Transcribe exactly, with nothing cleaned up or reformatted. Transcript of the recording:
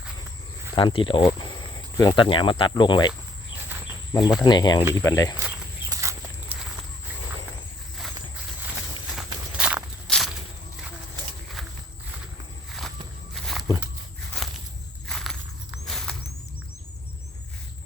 ทานติดเอา เครื่องตัดหญ้ามาตัดลงไว้ มันบ่ทันได้แห้งดีปานใด